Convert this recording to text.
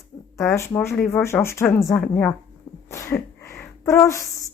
Też możliwość oszczędzania.